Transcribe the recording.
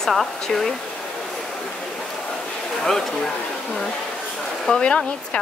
Soft, chewy. A little chewy. Well, we don't eat scallops.